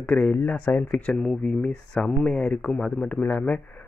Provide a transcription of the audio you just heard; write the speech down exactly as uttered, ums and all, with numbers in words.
இருக்கிற எல்லா science fiction மூவியுமே செம்மையாக இருக்கும். அது மட்டும் இல்லாமல்.